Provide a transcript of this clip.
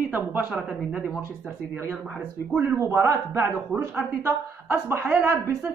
مباشرة من نادي مانشستر سيتي. رياض محرز في كل المباراة بعد خروج أرتيتا أصبح يلعب بصفة.